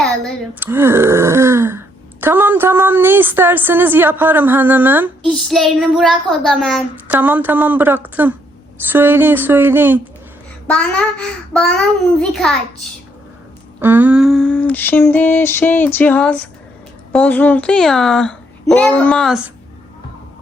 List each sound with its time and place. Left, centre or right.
0.0 s a woman's voice: centre
5.4 s child singing: centre
8.9 s speech: centre
10.7 s child singing: centre
13.7 s child singing: centre